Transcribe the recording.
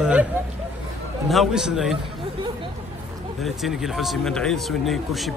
Nhar wis tnayen. Danitin gi Lḥusima n rɛid, s winni kulci.